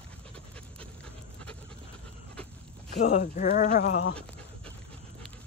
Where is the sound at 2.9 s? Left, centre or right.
Left.